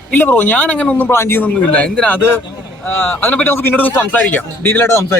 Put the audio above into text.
ഇല്ല ബ്രോ, ഞാൻ അങ്ങനെ ഒന്നും പ്ലാൻ ചെയ്യുന്നൊന്നുമില്ല. എന്തിനാ അത്? അതിനെപ്പറ്റി നമുക്ക് പിന്നീട് സംസാരിക്കാം, ഡീറ്റെയിൽ ആയിട്ട് സംസാരിക്കാം.